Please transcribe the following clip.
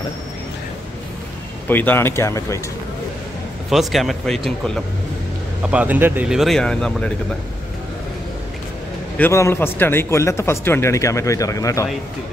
അപ്പോൾ ഇതാണ് Kamet white, first Kamet white in Kollam. അപ്പോൾ അതിന്റെ ഡെലിവറിയാണ് നമ്മൾ എടുക്കുന്നത്. ഇതിപ്പോൾ നമ്മൾ ഫസ്റ്റാണ്, ഈ കൊല്ലത്തെ ഫസ്റ്റ് വണ്ടിയാണ് ഈ കാമറ്റ് വൈറ്റ് ഇറങ്ങുന്നത് കേട്ടോ.